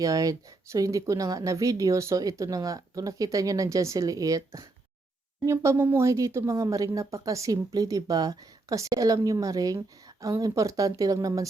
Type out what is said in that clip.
Yard. So hindi ko na nga na video. So ito na nga, kung nakita nyo nandyan si Liit. Yung pamumuhay dito, mga maring, napakasimple, 'di ba? Kasi alam niyo, maring, ang importante lang naman.